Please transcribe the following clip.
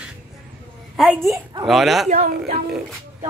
Rồi đó.